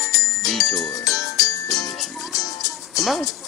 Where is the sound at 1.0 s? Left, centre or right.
Left.